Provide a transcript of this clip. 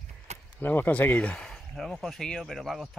Lo hemos conseguido. Lo hemos conseguido, pero me ha costado.